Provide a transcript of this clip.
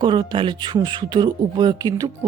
করো তাহলে সুতোর উপয়োগ কিন্তু।